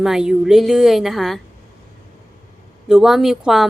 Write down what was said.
ม่ๆอยู่เรื่อยๆนะคะ หรือว่ามีความ